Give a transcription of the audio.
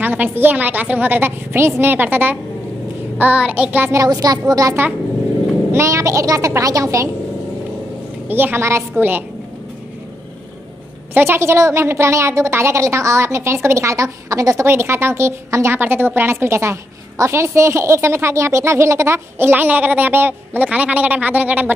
Friends ये हमारा classroom हुआ करता था। फ्रेंड्स में पढ़ता था और एक क्लास मेरा उस क्लास वो क्लास था। मैं यहाँ पे 8 क्लास तक पढ़ाई किया हूँ फ्रेंड। ये हमारा स्कूल है। सोचा कि चलो मैं अपने पुराने यादों को ताज़ा कर लेता हूँ और अपने फ्रेंड्स को भी दिखाता हूँ, अपने दोस्तों को भी दिखाता हूँ कि हम जहाँ पढ़ते थे वो पुराना स्कूल कैसा है। और फ्रेंड्स एक समय था कि यहाँ पे इतना भीड़ लगता था, एक लाइन लगा करता था यहाँ पे, मतलब खाना खाने का टाइम, हाथ धोने का टाइम।